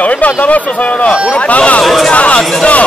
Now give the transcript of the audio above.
얼마 안 남았어, 서현아. 무릎 박아, 무릎 박아, 뜯어.